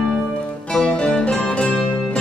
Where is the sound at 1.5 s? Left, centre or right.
Left.